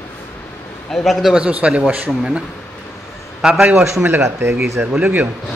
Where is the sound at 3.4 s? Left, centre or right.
Centre.